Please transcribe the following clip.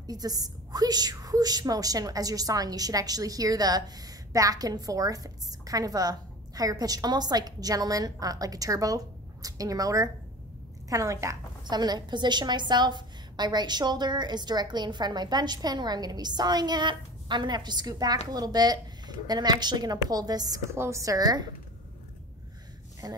This whoosh, whoosh motion as you're sawing. You should actually hear the back and forth. It's kind of a higher pitched, almost like gentleman, like a turbo in your motor, kind of like that. So I'm gonna position myself. My right shoulder is directly in front of my bench pin where I'm gonna be sawing at. I'm gonna have to scoot back a little bit. Then I'm actually gonna pull this closer and